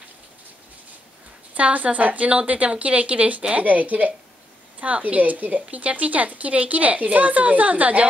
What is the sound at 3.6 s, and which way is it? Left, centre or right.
A woman's voice, right.